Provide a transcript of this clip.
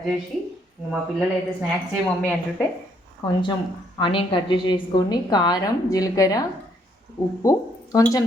చేసి మా పిల్లలు అయితే స్నాక్స్ ఏ మమ్మీ అంటుంటే కొంచెం ఆనియన్ కట్ చేసి వేసుకొని కారం, జీలకర్ర, ఉప్పు, కొంచెం.